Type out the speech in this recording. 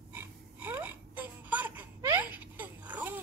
Een varken heeft een ronde.